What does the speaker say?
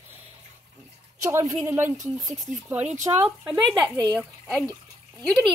John V. the 1960s Bunny Child? I made that video, and you didn't.